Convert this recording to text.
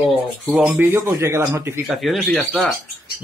suba un vídeo, pues lleguen las notificaciones y ya está.